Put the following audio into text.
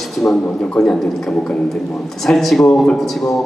싶지만 뭐 여건이 안 되니까 못 가는데 뭐 아무튼 살찌고 골프 치고.